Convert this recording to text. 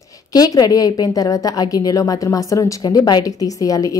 Cake ready అయిపోయిన తర్వాత ఆ గిన్నెలో మాత్రం అస్సలు ఉంచకండి, బయటికి తీసేయాలి.